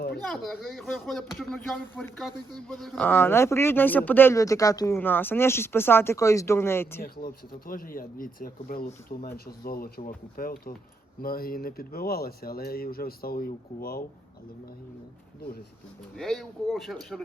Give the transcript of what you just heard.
Понятно, як ходить по чорнодзьомі порідкати, то й буде. А, найприємніше подивлювати, яка тут у нас, а не щось писати якоїсь дурниці. Ні, хлопці, то теж я, дивіться, я кобилу тут менше з Золочева купив, то вона її не підбивалася, але я її вже встав і вкував, але вона її не дуже сі підбивала. Я її уколов ще.